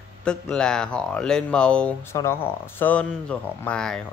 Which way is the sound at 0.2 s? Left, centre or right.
Centre.